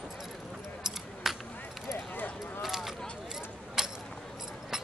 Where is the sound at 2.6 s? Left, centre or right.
Centre.